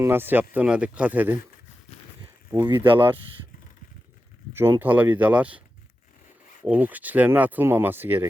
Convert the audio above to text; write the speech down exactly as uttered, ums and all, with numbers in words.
Nasıl yaptığına dikkat edin. Bu vidalar, contalı vidalar oluk içlerine atılmaması gerek.